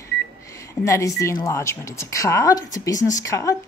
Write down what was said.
And that is the enlargement. It's a card, it's a business card.